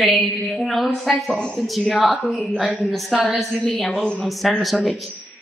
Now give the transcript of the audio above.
Eg havi nógv fáa onkuntíð, ja, at eg eini stara seg við og stara so mikið.